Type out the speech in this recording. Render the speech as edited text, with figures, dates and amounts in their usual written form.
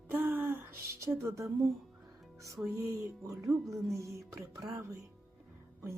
Та ще додамо своєї улюбленої приправи.